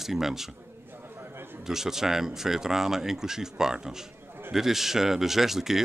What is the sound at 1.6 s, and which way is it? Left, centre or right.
Speech, centre.